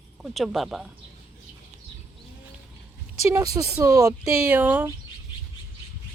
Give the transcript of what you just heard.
꽃 좀 봐봐. 찐옥수수 없대요.